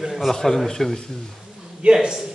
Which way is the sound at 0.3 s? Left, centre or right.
Centre.